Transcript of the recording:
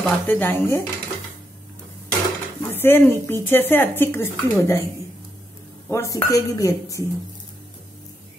दबाते जाएंगे, जिससे पीछे से अच्छी क्रिस्पी हो जाएगी और सिकेगी भी अच्छी।